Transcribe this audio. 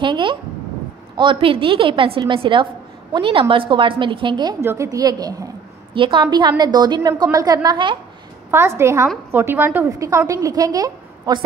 लिखेंगे और फिर दी गई पेंसिल में सिर्फ उन्हीं नंबर्स को वर्ड्स में लिखेंगे जो कि दिए गए हैं। ये काम भी हमने 2 दिन में मुकम्मल करना है। फर्स्ट डे हम 41 to 50 counting लिखेंगे और।